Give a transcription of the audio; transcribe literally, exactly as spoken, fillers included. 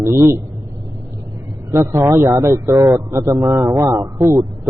นี้ และขออย่าได้โกรธอาตมาว่าพูด